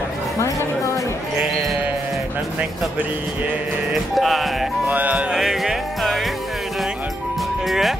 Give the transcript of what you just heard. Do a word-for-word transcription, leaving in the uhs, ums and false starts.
前髪かわいい。イエーイ、何年かぶり。イエーイ。はい。はい。はい。はい。はい。